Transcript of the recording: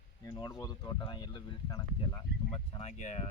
ನೀವು ನೋಡ್ಬೋದು ತೋಟನ, ಎಲ್ಲೂ ವಿಲ್ಟ್ ಕಾಣಿಸ್ತಿಲ್ಲ, ತುಂಬ ಚೆನ್ನಾಗಿ.